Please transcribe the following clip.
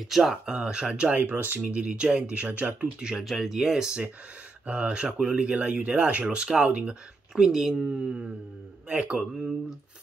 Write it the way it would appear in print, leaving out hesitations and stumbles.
C'ha già i prossimi dirigenti, c'ha già tutti, c'ha già il DS, c'ha quello lì che l'aiuterà, c'è lo scouting. Quindi, ecco,